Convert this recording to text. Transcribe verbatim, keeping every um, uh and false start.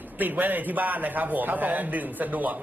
ติดไว้ในที่บ้านนะครับผม ครับผม นะฮะดื่มสะดวก